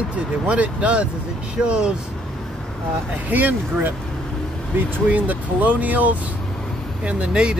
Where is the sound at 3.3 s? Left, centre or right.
Right.